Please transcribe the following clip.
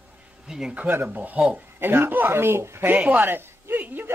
The Incredible Hulk. And he bought me. He bought it. You.